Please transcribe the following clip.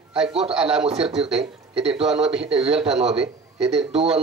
Hay gooto alaa mo sertirɗen, heɗen duwanooɓe, heɗen weltanooɓe, heɗen duwanoo.